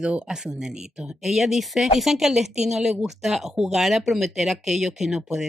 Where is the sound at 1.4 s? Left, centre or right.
Centre.